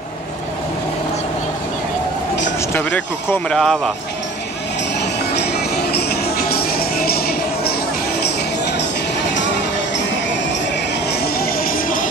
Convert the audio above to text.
Što bi rekao, ko mrava.